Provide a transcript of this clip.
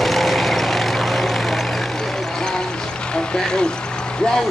Tons of metal. Roll.